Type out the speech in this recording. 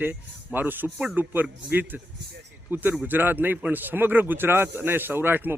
મારું super duper ગીત ઉત્તર ગુજરાત નહીં પણ સમગ્ર ગુજરાત અને સૌરાષ્ટ્રમાં.